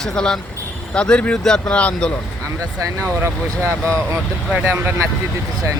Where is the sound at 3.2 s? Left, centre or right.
Right.